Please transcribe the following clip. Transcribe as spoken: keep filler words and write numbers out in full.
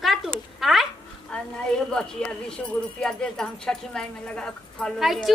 का तू आय? आ ना ये बचिया बीस गो रुपया दे तो हम छठी माई में लगा के फल। हाय।